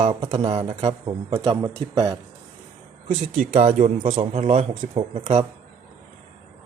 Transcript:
าวพัฒนานะครับ ผมประจำวันที่ 8 พฤศจิกายนพศ2566 นะครับ